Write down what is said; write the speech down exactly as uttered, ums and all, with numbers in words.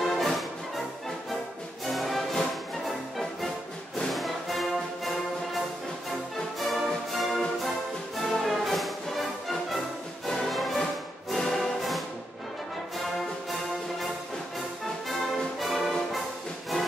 (no speech)